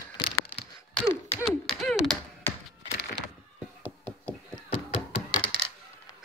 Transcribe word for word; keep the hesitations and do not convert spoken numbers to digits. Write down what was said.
Mm, mm, mm.